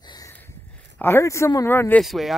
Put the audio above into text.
I heard someone run this way.